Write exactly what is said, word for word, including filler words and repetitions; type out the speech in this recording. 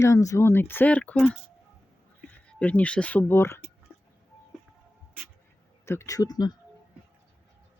Дзвонить церква, вірніше, собор. Так чутно.